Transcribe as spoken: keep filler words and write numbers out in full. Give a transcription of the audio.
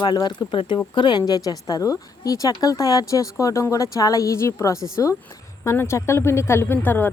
వాళ్ళ వరకు ప్రతి ఒక్కరూ ఎంజాయ్ చేస్తారు. ఈ చెక్కలు తయారు చేసుకోవడం కూడా చాలా ఈజీ ప్రాసెస్. మనం చెక్కల పిండి కలిపిన తర్వాత.